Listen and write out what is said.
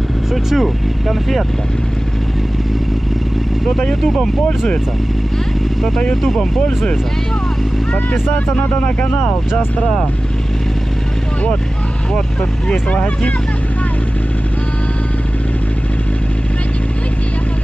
Шучу, конфетка. Кто-то ютубом пользуется? Кто-то ютубом пользуется? Подписаться надо на канал Just Run. Вот тут есть логотип.